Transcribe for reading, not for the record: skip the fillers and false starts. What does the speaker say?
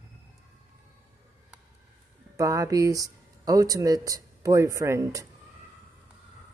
Barbie's Ultimate Boyfriend.